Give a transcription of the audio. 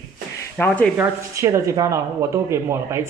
然后这边切的这边呢，我都给抹了白。